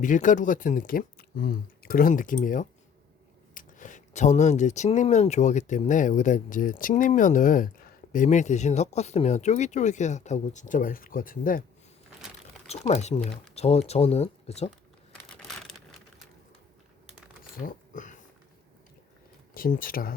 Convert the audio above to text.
밀가루 같은 느낌? 그런 느낌이에요. 저는 이제 칡냉면 좋아하기 때문에 여기다 이제 칡냉면을 메밀 대신 섞었으면 쫄깃쫄깃하고 진짜 맛있을 것 같은데 조금 아쉽네요. 저는 그죠? 그래서 김치랑.